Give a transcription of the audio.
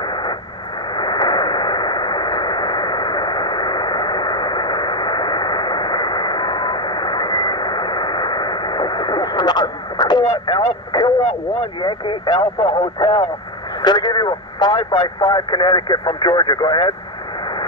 Kilowatt 1 Yankee Alpha Hotel. Going to give you a 5x5 Connecticut from Georgia. Go ahead.